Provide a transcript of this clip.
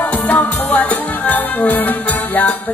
เจ้าตัวเจ้า อยากเป็น